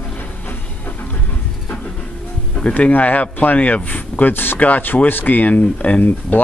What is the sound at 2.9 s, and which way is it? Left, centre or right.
Speech, left.